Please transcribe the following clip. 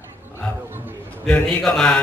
เดือนนี้ก็มา